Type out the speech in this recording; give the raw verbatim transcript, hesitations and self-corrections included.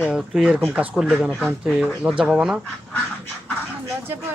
তুই এরকম কাজ করলে কেন? তখন তুই লজ্জা পাবা না? লজ্জা।